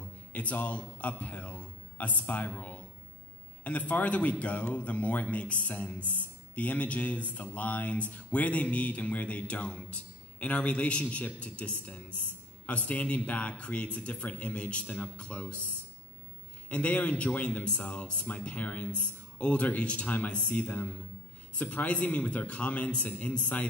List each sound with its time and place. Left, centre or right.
0.3 s a man's voice: left
3.6 s speech: left
16.6 s speech: left